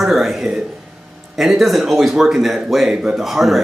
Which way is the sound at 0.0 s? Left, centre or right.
Centre.